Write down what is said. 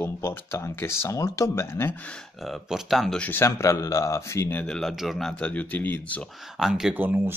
Comporta anch'essa molto bene, portandoci sempre alla fine della giornata di utilizzo, anche con uso.